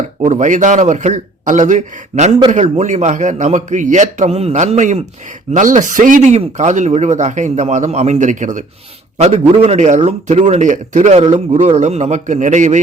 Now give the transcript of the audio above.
ஒரு வயதானவர்கள் அல்லது நண்பர்கள் மூலியமாக நமக்கு ஏற்றமும் நன்மையும் நல்ல செய்தியும் காதில் விழுவதாக இந்த மாதம் அமைந்திருக்கிறது. அது குருவனுடைய அருளும் திரு அருளும் குரு அருளும் நமக்கு நிறையவே.